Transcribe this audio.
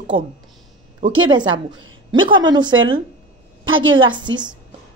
Kòb. Ok mes amours. Men kòman nou fè l, pa gen rasis.